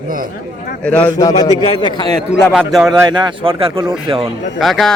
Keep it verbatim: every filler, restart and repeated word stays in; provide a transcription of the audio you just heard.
এটা দাম তুলা বাদ দেওয়া যায় না, সরকার को লড়তে হন। কাকা।